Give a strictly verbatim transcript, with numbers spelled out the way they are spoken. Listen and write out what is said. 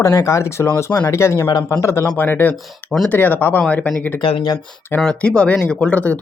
உடனே கார்த்திக் சொல்லுவாங்க, சும்மா நடிக்காதீங்க மேடம், பண்ணுறதெல்லாம் பண்ணிட்டு ஒன்றும் தெரியாத பாப்பா மாதிரி பண்ணிக்கிட்டு இருக்காதீங்க, என்னோட தீபாவே நீங்கள் கொல்றதுக்கு.